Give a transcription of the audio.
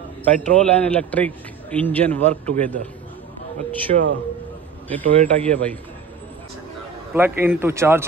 Petrol and electric engine work together. अच्छा ये Toyota की है भाई। Plug in to charge.